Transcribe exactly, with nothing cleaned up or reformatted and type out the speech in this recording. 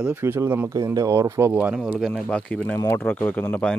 അത് ഫ്യൂച്ചറിൽ നമുക്ക് ഇതിന്റെ ഓവർഫ്ലോ പോകാനും അതുപോലെ തന്നെ ബാക്കി പിന്നെ മോട്ടറൊക്കെ വെക്കുന്നുണ്ട്. അപ്പോൾ.